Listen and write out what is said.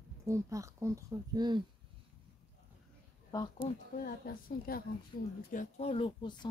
Bon, par contre, la personne qui a rendu obligatoire le ressent.